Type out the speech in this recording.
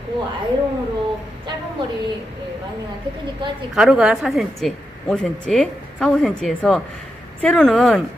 그 아이롱으로 짧은 머리 와인딩한 테크닉까지 가로가 4cm, 5cm, 4, 5cm에서 세로는.